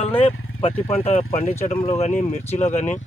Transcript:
పత్తి పంట పండించడంలో కానీ మిర్చిలో కానీ.